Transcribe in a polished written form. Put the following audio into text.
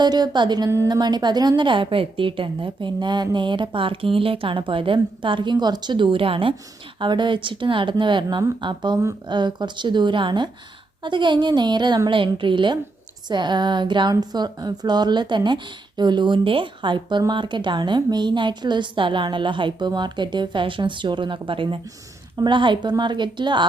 ഒരു 11 മണി 11:30 ആയപ്പോൾ എത്തിയിട്ടുണ്ട്. പിന്നെ നേരെ പാർക്കിങ്ങിലേക്കാണ് പോയത്. പാർക്കിംഗ് കുറച്ച് ദൂരമാണ്, അവിടെ വെച്ചിട്ട് നടന്ന് വരണം. അപ്പം കുറച്ച് ദൂരമാണ്. അത് കഴിഞ്ഞ് നേരെ നമ്മൾ എൻട്രിയിൽ ഗ്രൗണ്ട് ഫ്ലോറിൽ തന്നെ ലുലുവിന്റെ ഹൈപ്പർ മാർക്കറ്റാണ്. മെയിനായിട്ടുള്ളൊരു സ്ഥലമാണല്ലോ hyper market, fashion store എന്നൊക്കെ പറയുന്നത്. നമ്മൾ ഹൈപ്പർ മാർക്കറ്റിൽ.